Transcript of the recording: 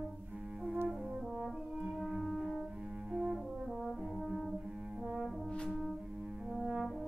(no speech)